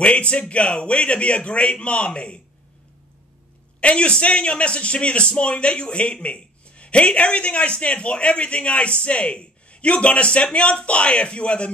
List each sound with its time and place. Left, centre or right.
0.0 s a man's voice: left
3.8 s a man's voice: left